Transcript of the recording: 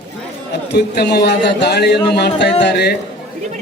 ಅತ್ಯುತ್ತಮವಾದ ದಾಳಿಯನ್ನು ಮಾಡ್ತಾ ಇದ್ದಾರೆ.